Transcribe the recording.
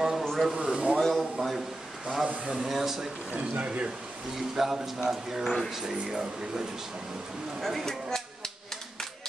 River Oil by Bob Panasik. He's not here. Bob is not here. It's a religious thing.